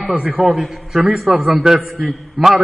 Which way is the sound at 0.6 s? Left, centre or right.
Centre.